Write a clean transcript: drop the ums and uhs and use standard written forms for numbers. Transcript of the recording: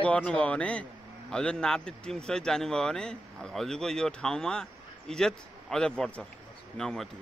गर्नुभयो भने हजुर नाति टिमसहित जानुभयो भने हजुरको यो ठाउँमा इज्जत अझ बढ्छ नौमतीको।